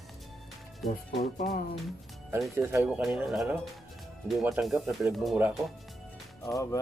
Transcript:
Just for fun. Ano yung sinasabi mo kanina na ano? Hindi mo matanggap na pinagmumura ko? Oo, bro.